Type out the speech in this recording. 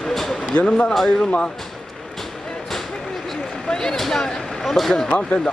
Yanımdan ayrılma. Bakın hanımefendi.